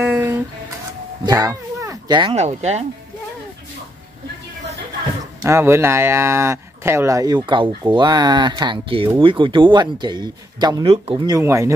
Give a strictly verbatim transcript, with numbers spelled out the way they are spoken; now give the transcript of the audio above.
Sao? Chán đâu chán. À, bữa nay à, theo lời yêu cầu của hàng triệu quý cô chú anh chị trong nước cũng như ngoài nước.